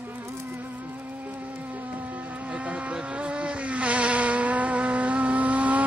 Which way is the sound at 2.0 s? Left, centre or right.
Right.